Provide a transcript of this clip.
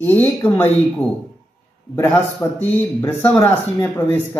1 मई को बृहस्पति वृषभ राशि में प्रवेश।